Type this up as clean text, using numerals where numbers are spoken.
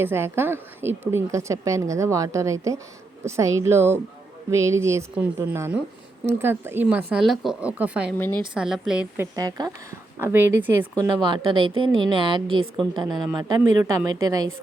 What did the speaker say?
చేశాక ఇప్పుడు ఇంకా చెప్పాను కదా, వాటర్ అయితే సైడ్లో వేడి చేసుకుంటున్నాను. ఇంకా ఈ మసాలాకు ఒక 5 మినిట్స్ అలా ప్లేట్ పెట్టాక ఆ వేడి చేసుకున్న వాటర్ అయితే నేను యాడ్ చేసుకుంటాను అనమాట. మీరు టమాటో రైస్.